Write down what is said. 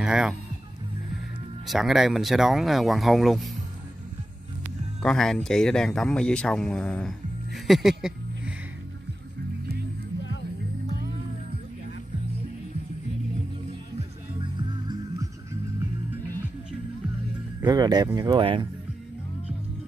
Thấy không? Sẵn ở đây mình sẽ đón hoàng hôn luôn. Có hai anh chị đang tắm ở dưới sông. Rất là đẹp nha các bạn.